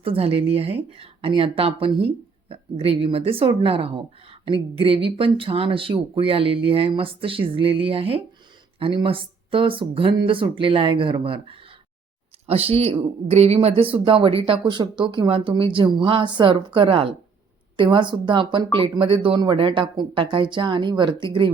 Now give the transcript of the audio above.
झालेली आहे आणि आता आपण ही ग्रेव्हीमध्ये सोडणार आहोत. आणि ग्रेव्ही पण छान अशी उकळी आलेली आहे, मस्त शिजलेली आहे आणि मस्त सुगंध सुटलेला आहे घरभर. अशी ग्रेव्हीमध्ये सुद्धा वडी टाकू शकतो किंवा तुम्ही जेव्हा सर्व कराल तेव्हासुद्धा आपण प्लेटमध्ये दोन वड्या टाकायच्या आणि वरती ग्रेव्ही.